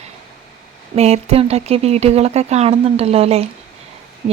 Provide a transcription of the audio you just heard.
നേരത്തെ ഉണ്ടാക്കിയ വീഡിയോകളൊക്കെ കാണുന്നുണ്ടല്ലോ അല്ലേ?